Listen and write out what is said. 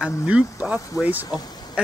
And new pathways of